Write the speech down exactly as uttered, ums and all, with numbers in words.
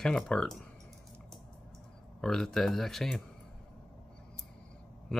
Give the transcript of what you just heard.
Counterpart. Or is it the exact same?